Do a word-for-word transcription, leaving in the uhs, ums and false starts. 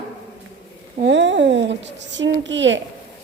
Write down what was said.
오, 신기해.